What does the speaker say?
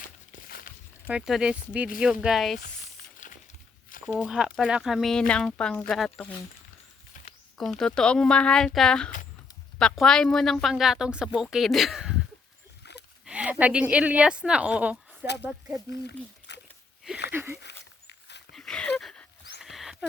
For today's video guys, kuha pala kami ng panggatong. Kung totoong mahal ka, pakuhain mo ng panggatong sa bukid. Naging Elias na oh. Sa bagkabibig.